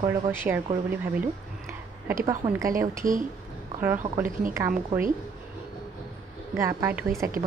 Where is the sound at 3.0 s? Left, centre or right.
Right.